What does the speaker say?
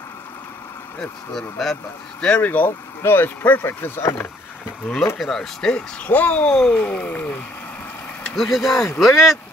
It's a little bad, but there we go. No, it's perfect, this onion. Look at our steaks. Whoa! Look at that. Look at it.